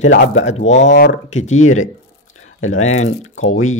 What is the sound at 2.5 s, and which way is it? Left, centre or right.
Speech, left.